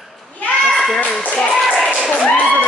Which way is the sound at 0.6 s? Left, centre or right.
Centre.